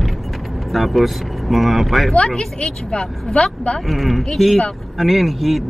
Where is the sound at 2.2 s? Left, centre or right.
Centre.